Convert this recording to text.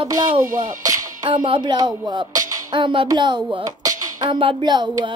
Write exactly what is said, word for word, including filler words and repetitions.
Blow up, I'ma blow up, I'ma blow up, I'ma blow up.